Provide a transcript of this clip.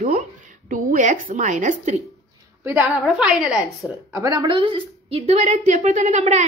To 2x minus 3. അപ്പൊ ഇതാണ് നമ്മുടെ ഫൈനൽ ആൻസർ. അപ്പൊ നമ്മൾ ഇതുവരെ എത്തിയപ്പോൾ തന്നെ നമ്മുടെ